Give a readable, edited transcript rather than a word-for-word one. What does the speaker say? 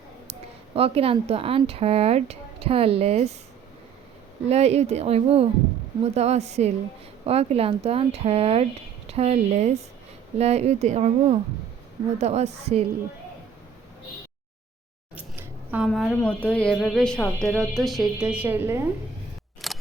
অক্লান্ত, আনটায়ার্ড, টায়ারলেস। লা ইউতইবু, মুতাওয়াসসিল। অক্লান্ত, আনটায়ার্ড, টায়ারলেস। লা ইউতইবু, মুতাওয়াসসিল। আমার মতো এভাবে শব্দের অর্থ শিখতে চাইলে।